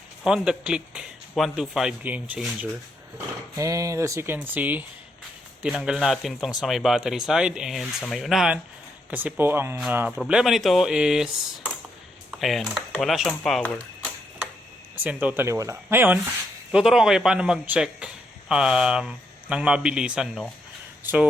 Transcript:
Honda Click 125 Game Changer. And as you can see, tinanggal natin tong sa may battery side and sa may unahan. Kasi po ang problema nito is, ayan, wala siyang power. As in totally wala. Ngayon, tuturuan ko kayo paano mag-check ng mabilisan, no? So,